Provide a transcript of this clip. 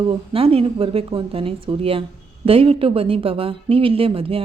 ನಾನೇನಕ್ಕೆ ಬರಬೇಕು ಅಂತಾನೆ ಸೂರ್ಯ. ದಯವಿಟ್ಟು ಬನ್ನಿ ಬಾವ, ನೀವಿಲ್ಲದೆ ಮದುವೆ.